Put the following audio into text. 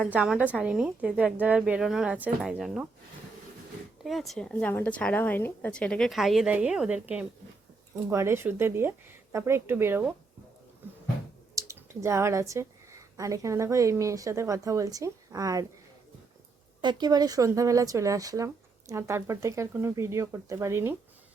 জামাটা ছাড়িনি, যেহেতু এক জায়গায় বেরোনোর আছে তাই জন্য, ঠিক আছে, জামাটা ছাড়া হয়নি। তা ছেলেকে খাইয়ে দাইয়ে ওদেরকে ঘরে শুতে দিয়ে তারপরে একটু বেরোবো, একটু যাওয়ার আছে। আর এখানে দেখো এই মেয়ের সাথে কথা বলছি। আর একেবারে সন্ধ্যাবেলা চলে আসলাম, আর তারপর থেকে আর কোনো ভিডিও করতে পারিনি।